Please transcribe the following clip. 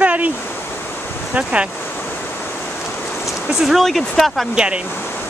Betty. Okay. This is really good stuff I'm getting.